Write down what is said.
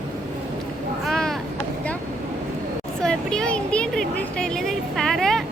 அப்படிதான். ஸோ எப்படியோ Indian railway ஸ்டைலில் ஃபேரை.